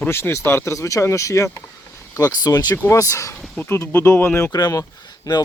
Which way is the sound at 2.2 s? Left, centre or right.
Left.